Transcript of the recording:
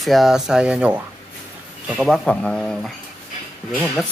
Xe size nhỏ cho các bác khoảng dưới 1m.